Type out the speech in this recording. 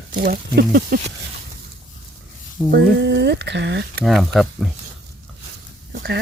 ปวก นี่ ปื๊ดขา งามครับนี่ เอาขา